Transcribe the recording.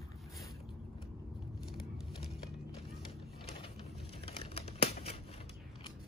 (no speech)